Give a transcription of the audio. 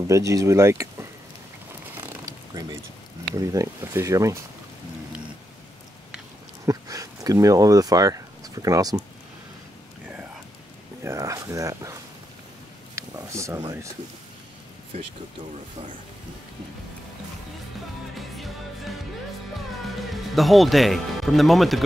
Veggies we like. Green beans. What do you think? The fish yummy? Mm-hmm. Good meal over the fire. It's freaking awesome. Yeah. Yeah, look at that. Wow, so nice. Fish cooked over a fire. The whole day, from the moment the